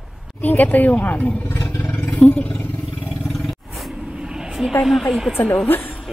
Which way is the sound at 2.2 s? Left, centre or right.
Left.